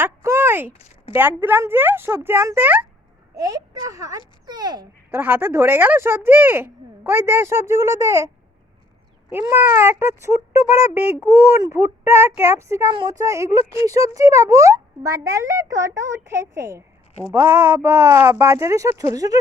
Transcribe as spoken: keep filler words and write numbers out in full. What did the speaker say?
Bag কই? Bag দিলাম যে সবজি আনতে। এই তো হাতে। তোর হাতে ধরে গেল সবজি? কই দে সবজিগুলো দে। ইমা, একটা ছোট্ট পাড়া বেগুন, ভুট্টা, ক্যাপসিকাম, মোচা, এগুলো কি সবজি বাবু? বাদালে ছোট উঠেছে। ও বাবা, বাজারে সব ছোট ছোট।